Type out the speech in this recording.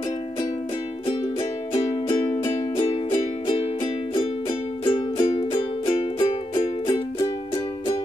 (no speech)